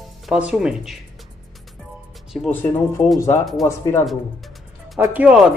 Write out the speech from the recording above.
Facilmente. Se você não for usar o aspirador. Aqui, ó,